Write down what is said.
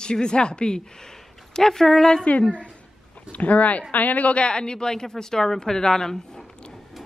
She was happy after her lesson. All right, I'm gonna go get a new blanket for Storm and put it on him.